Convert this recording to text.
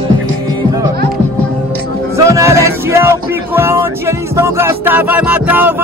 Zona Leste é o pico aonde eles não gostam, vai matar ou